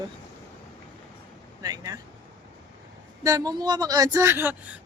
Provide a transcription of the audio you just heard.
ไหนนะ เดินมั่วๆบังเอิญเจอ